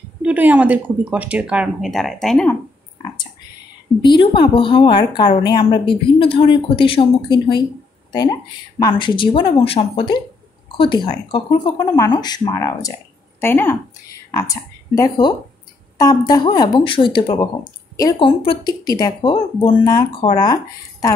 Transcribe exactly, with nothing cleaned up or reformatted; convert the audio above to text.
দুটোই আমাদের খুবই কষ্টের কারণ হয়ে দাঁড়ায়, তাই না? আচ্ছা, বিরূপ আবহাওয়ার কারণে আমরা বিভিন্ন ধরনের ক্ষতির সম্মুখীন হই, তাই না? মানুষের জীবন এবং সম্পদের ক্ষতি হয়, কখনো কখনো মানুষ মারাও যায়, তাই না? আচ্ছা দেখো, তাপদাহ এবং শৈত্যপ্রবাহ, এরকম প্রত্যেকটি দেখো বন্যা, খরা, তার।